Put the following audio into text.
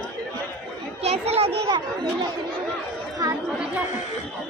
कैसे लगेगा? हाथ।